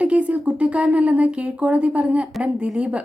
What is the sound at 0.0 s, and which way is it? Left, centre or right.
A woman's voice, right.